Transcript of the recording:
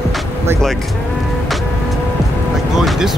Like going this